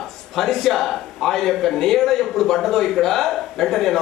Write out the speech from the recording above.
స్పర్శ, ఆయన యొక్క నీడ ఎప్పుడు పడ్డదో ఇక్కడ వెంటనే.